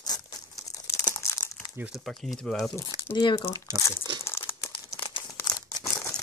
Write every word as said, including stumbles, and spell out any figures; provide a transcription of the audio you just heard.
Je hoeft het pakje niet te bewaren, toch? Die heb ik al. Oké.